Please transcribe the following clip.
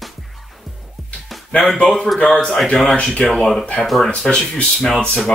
Now, in both regards, I don't actually get a lot of the pepper, and especially if you smelled